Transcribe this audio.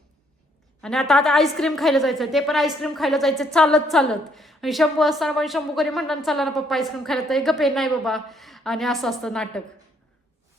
आणि आता आता आईस्क्रीम खायला जायचं, ते पण आईस्क्रीम खायला जायचं चालत चालत. आणि शंभू असताना पण शंभू कधी म्हणणार, चला ना पप्पा आईस्क्रीम खायला, तर गपे नाही बाबा. आणि असं असतं नाटक.